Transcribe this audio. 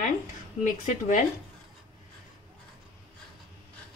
And mix it well.